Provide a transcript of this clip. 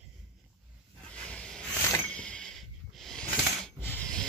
(no speech)